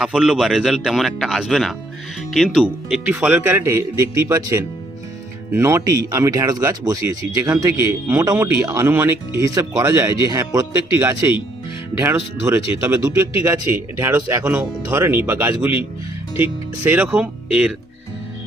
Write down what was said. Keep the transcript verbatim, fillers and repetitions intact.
সাফল্য বা রেজাল্ট তেমন একটা আসবে না। কিন্তু একটি ফলের ক্যারেটে দেখতেই পাচ্ছেন নটি আমি ঢ্যাঁড়স গাছ বসিয়েছি, যেখান থেকে মোটামুটি আনুমানিক হিসাব করা যায় যে হ্যাঁ, প্রত্যেকটি গাছেই ঢ্যাঁড়স ধরেছে। তবে দুটো একটি গাছে ঢ্যাঁড়স এখনও ধরেনি বা গাছগুলি ঠিক সেই রকম এর।